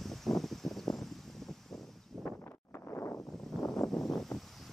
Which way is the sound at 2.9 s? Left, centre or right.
Left.